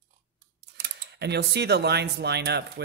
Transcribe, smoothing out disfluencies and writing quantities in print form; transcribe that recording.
And you'll see the lines line up